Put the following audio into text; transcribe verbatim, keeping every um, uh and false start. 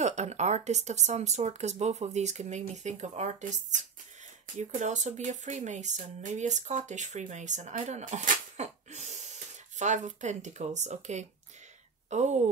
An artist of some sort, because both of these can make me think of artists. You could also be a Freemason, maybe a Scottish Freemason, I don't know. Five of Pentacles, okay. Oh.